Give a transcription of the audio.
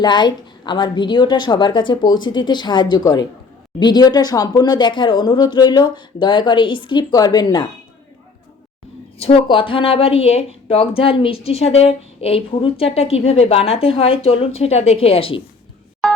Like আমার ভিডিওটা সবার কাছে পৌঁছে দিতে সাহায্য করে। ভিডিওটা সম্পূর্ণ দেখার অনুরোধ রইল, দয়া করে স্কিপ করবেন না। কথা না বাড়িয়ে টক ঝাল মিষ্টি স্বাদের এই ফ্রুট চাটটা কীভাবে বানাতে হয় চলুন সেটা দেখে আসি।